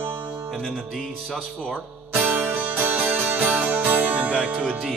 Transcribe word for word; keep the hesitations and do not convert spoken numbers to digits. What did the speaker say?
And then the D sus four, and then back to a D.